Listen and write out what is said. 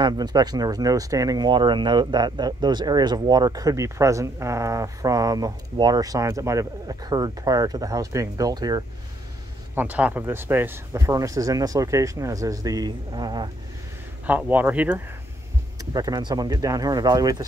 Time of inspection, there was no standing water, and those areas of water could be present from water signs that might have occurred prior to the house being built here on top of this space. The furnace is in this location, as is the hot water heater. Recommend someone get down here and evaluate this.